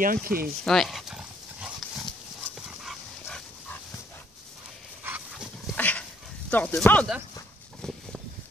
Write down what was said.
Yankee. Ouais. T'en demandes, hein.